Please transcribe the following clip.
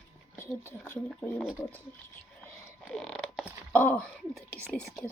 Żeby tak zrobić, bo nie mogę otworzyć. O, takie śliskie.